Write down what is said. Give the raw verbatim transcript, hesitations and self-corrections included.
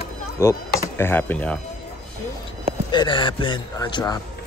Oops, it happened, y'all. It happened. I dropped.